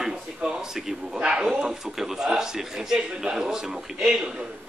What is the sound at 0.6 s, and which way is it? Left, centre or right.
Speech, centre.